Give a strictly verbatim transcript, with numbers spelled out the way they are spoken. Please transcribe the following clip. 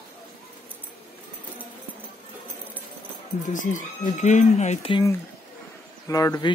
This is again, I think, Lord Vishnu.